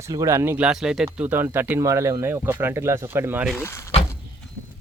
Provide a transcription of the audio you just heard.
అసలు కూడా అన్ని గ్లాసులు అయితే 2013 మోడలే ఉన్నాయి. ఒక ఫ్రంట్ గ్లాస్ ఒక్కటి మారింది.